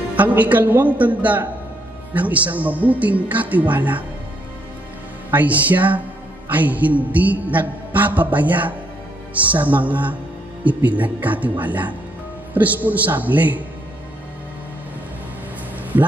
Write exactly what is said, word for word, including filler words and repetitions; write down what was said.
Ang ikalawang tanda ng isang mabuting katiwala ay siya ay hindi nagpapabaya sa mga ipinagkatiwala. Responsable.